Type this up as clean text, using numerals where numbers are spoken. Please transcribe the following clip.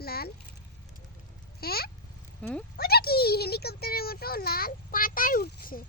লাল। হ্যাঁ, ওটা কি হেলিকপ্টারের মতো লাল পাতায় উঠছে।